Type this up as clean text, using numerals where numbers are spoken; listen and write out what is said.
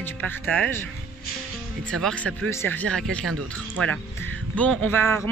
Du partage et de savoir que ça peut servir à quelqu'un d'autre. Voilà. Bon, on va.